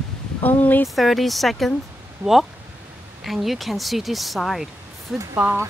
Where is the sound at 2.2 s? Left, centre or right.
Right.